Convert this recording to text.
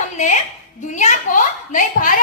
हमने दुनिया को नए भारत।